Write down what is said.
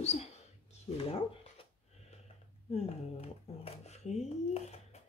Qui est là. Alors, on va ouvrir.